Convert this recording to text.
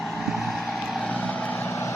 (no speech)